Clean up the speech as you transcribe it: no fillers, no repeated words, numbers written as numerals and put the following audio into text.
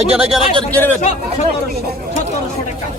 1700 টাকা।